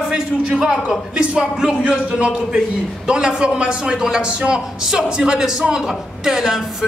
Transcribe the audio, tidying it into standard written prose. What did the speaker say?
Sur du roc l'histoire glorieuse de notre pays, dans la formation et dans l'action, sortira des cendres tel un feu.